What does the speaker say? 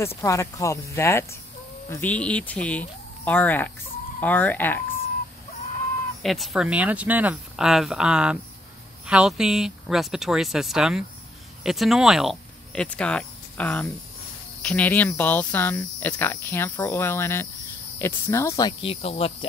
This product called VET, VETRX, RX. It's for management of healthy respiratory system. It's an oil. It's got Canadian balsam. It's got camphor oil in it. It smells like eucalyptus.